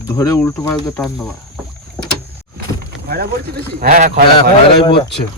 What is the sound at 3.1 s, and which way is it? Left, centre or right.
Speech, right.